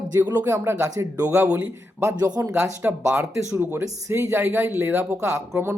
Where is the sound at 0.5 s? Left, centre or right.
Right.